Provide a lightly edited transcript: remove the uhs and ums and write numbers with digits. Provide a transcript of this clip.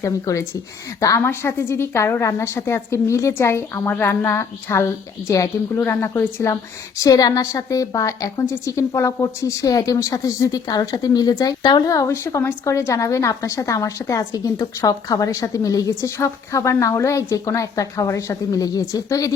আমি করেছি। তো আমার সাথে যদি কারো রান্নার সাথে আজকে মিলে যায়, আমার রান্না ঝাল যে আইটেমগুলো রান্না করেছিলাম সেই রান্নার সাথে, বা এখন যে চিকেন পোলাও করছি সেই আইটেমের সাথে যদি কারোর সাথে মিলে যায়, তাহলে অবশ্যই কমেন্টস করে জানাবেন। আপনার সাথে আমার সাথে আজকে কিন্তু সব খাবারের সাথে মিলে গিয়েছে, সব খাবার না হলেও যে কোনো একটা খাবারের সাথে মিলে গিয়েছে। তো।